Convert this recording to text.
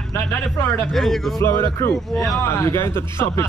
That the Florida crew. The Florida crew. Yeah. And we're going to tropical.